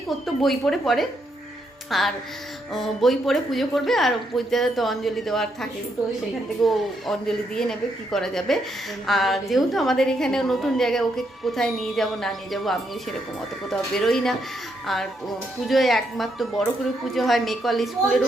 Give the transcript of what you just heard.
করতো বই পড়ে পড়ে, আর বই পড়ে পুজো করবে, আর বইতে তো অঞ্জলি দেওয়ার থাকে, তো সেখান থেকে ও অঞ্জলি দিয়ে নেবে, কি করা যাবে। আর যেহেতু আমাদের এখানে নতুন জায়গায়, ওকে কোথায় নিয়ে যাব না নিয়ে যাব, আমিও সেরকম অত কোথাও বেরোই না। আর পুজোয় একমাত্র বড় করে পুজো হয় মেকল স্কুলের।